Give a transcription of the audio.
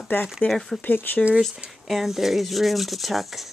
Back there for pictures, and there is room to tuck.